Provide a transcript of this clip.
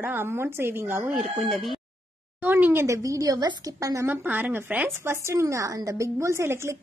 Amount சேவிங்காகவும் இருக்கும் இந்த video. So நீங்கள் இந்த வீடியோவை ஸ்கிப் பண்ணாமல் பாருங்கள் ஃப்ரெண்ட்ஸ். ஃபஸ்ட்டு நீங்கள் அந்த பிக் புல் சேலை கிளிக்